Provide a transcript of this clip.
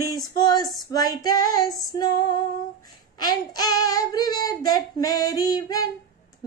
Fleece was white as snow, and everywhere that Mary went,